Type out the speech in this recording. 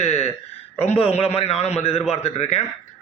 ரொம்ப உங்களை மாதிரி நானும் வந்து எதிர்பார்த்துட்டு இருக்கேன்.